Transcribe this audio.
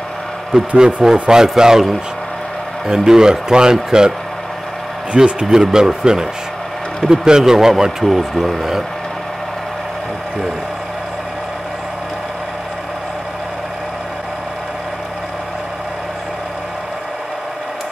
Put 3 or 4 or 5 thousandths and do a climb cut just to get a better finish. It depends on what my tool's doing that. Okay.